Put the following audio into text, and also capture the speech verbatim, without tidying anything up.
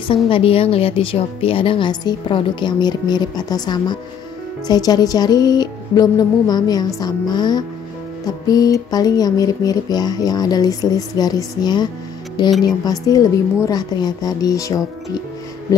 Iseng tadi ya ngeliat di Shopee ada nggak sih produk yang mirip-mirip atau sama. Saya cari-cari belum nemu Mam yang sama, tapi paling yang mirip-mirip ya, yang ada list-list garisnya, dan yang pasti lebih murah ternyata di Shopee.